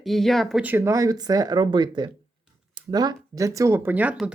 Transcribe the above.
І я починаю це робити. Да? Для цього, понятно,